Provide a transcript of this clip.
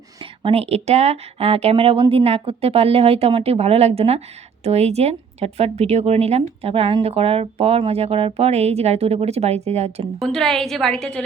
মানে এটা ক্যামেরাবন্দি না করতে পারলে হয়তো আমার ঠিক ভালো লাগতো না। তো এই যে ঝটপট ভিডিও করে নিলাম। তারপর আনন্দ করার পর, মজা করার পর এই যে গাড়িতে উঠে পড়েছি বাড়িতে যাওয়ার জন্য। বন্ধুরা, এই যে বাড়িতে চলে।